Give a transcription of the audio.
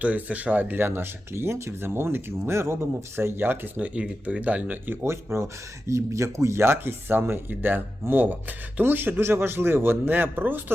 США для наших клієнтів, замовників ми робимо все якісно і відповідально. І ось про яку якість саме йде мова. Тому що дуже важливо не просто